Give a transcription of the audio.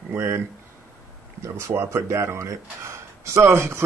Before I put that on it. So you can put